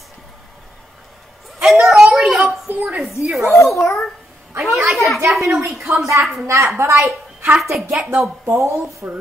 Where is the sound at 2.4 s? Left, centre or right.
Right.